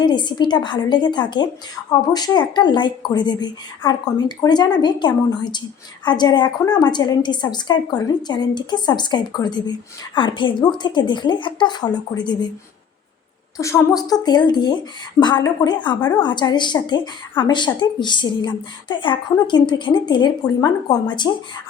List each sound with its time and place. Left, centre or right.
0.0 s a woman's voice: centre
13.6 s a woman's voice: centre